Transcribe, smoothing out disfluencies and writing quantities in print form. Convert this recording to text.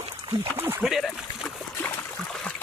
មួយទៀត។